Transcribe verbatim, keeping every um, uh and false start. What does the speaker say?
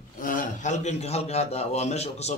Halganka halka hadda waa meesha uu kasoo.